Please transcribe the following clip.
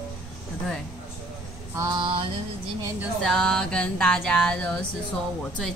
不对，啊，就是今天就是要跟大家就是说我最。